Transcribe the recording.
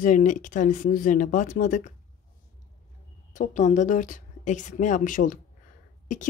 Üzerine iki tanesinin üzerine batmadık. Toplamda 4 eksiltme yapmış olduk. 2.